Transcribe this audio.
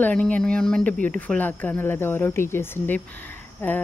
Learning environment beautiful ആക്കുക എന്നുള്ളത് ഓരോ ടീച്ചേഴ്സിന്റെയും.